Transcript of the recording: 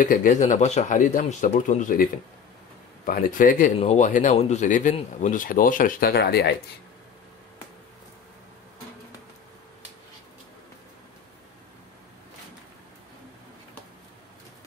الجهاز اللي أنا بشرح عليه ده مش support Windows 11، فهنتفاجئ ان هو هنا Windows 11، Windows 11 اشتغل عليه عادي.